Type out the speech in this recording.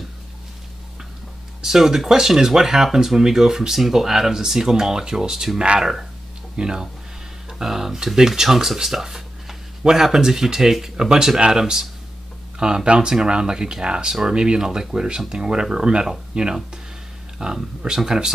So the question is, what happens when we go from single atoms and single molecules to matter, to big chunks of stuff? What happens if you take a bunch of atoms bouncing around like a gas, or maybe in a liquid or something or whatever, or metal, or some kind of